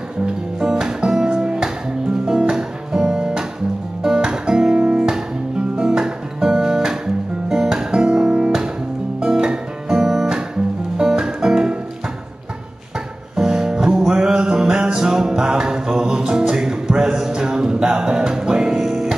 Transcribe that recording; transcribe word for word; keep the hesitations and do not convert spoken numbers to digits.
Who were the men so powerful to take a president out that way?